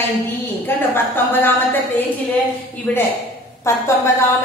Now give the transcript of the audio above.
19. കണ്ടോ, 19-ാമത്തെ പേജില് ഇവിടെ 19-ാമത്തെ.